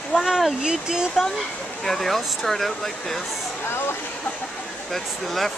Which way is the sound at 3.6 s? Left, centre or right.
Left.